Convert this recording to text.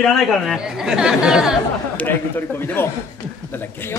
いらないからね。フライング取り込みでもなんだっけ。